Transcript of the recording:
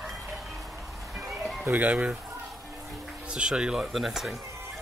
Here we go, to show you like the netting.